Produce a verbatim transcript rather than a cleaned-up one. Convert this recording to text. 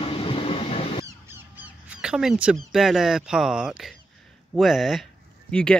I've come into Bel Air Park, where you get